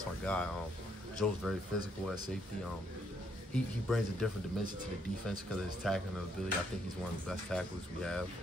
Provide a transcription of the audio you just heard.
My guy, Joe's very physical at safety. He brings a different dimension to the defense because of his tackling ability. I think he's one of the best tacklers we have.